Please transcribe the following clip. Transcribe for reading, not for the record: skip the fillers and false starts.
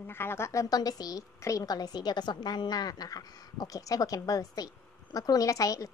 นะคะเราก็เริ่มต้นด้วยสีครีมก่อนเลยสีเดียวกับส่วนด้านหน้านะคะโอเคใช้หัวเข็มเบอร์4เมื่อครู่นี้เราใช้